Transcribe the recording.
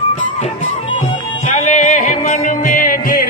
चले हैं मन में।